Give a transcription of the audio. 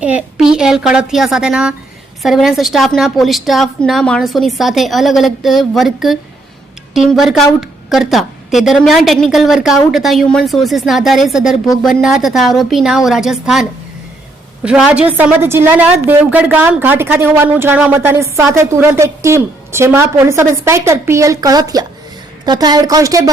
PL Kalathiya સાથેના surveillance સ્ટાફના police સ્ટાફના માણસોની સાથે અલગ અલગ ટીમ વર્કઆઉટ કરતા, તે દરમિયાન ટેકનિકલ વર્કઆઉટ તથા હ્યુમન સોર્સિસના આધારે સદર ભોગ બનનાર તથા આરોપીનાઓ રાજસ્થાન રાજસમંદ જિલ્લાના દેવગઢ ગામ ઘાટ ખાતે હોવાનું જાણવા મળતાની સાથે તુરંત એક ટીમ, જેમાં police sub inspector PL Kalathiya તથા હેડ કોન્સ્ટેબલ.